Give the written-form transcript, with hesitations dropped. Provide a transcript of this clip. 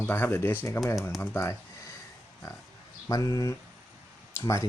ตายครับ The Death เนี่ยก็ไม่ได้หมายถึงความตาย มัน หมายถึง